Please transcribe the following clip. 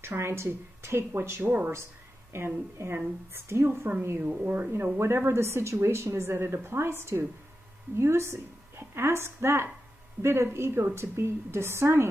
trying to take what's yours and steal from you, or whatever the situation is that it applies to. Ask that bit of ego to be discerning.